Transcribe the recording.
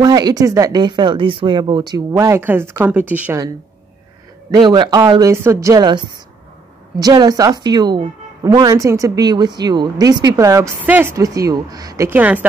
Why it is that they felt this way about you? Why? Because competition. They were always so jealous. Jealous of you, wanting to be with you. These people are obsessed with you. They can't stop.